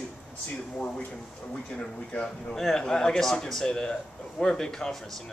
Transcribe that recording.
See it more week in and week out. You know. Yeah, I guess you could say that. We're a big conference, you know.